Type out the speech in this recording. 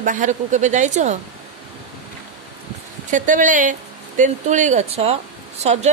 ବାହାରକୁ କେବେ ଯାଇଛ? ସେତେବେଳେ ତେନ୍ତୁଳି ଗଛ, ସଜ।